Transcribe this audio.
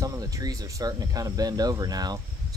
Some of the trees are starting to kind of bend over now.